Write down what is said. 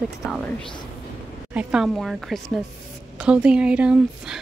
$6. I found more Christmas clothing items.